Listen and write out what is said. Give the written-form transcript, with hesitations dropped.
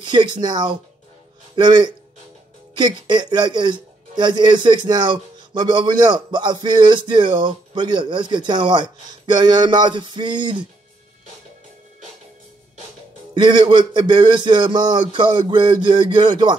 Kicks now. Let me kick it like it's 6 now. Might be over now, but I feel still. Break it up. Let's get 10 wide. Got your mouth to feed. Leave it with a barrister, my color grave digger. Come on.